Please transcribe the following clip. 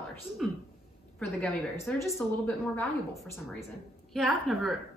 For the gummy bears. They're just a little bit more valuable for some reason. Yeah, I've never.